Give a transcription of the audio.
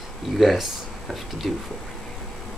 You guys have to do for me.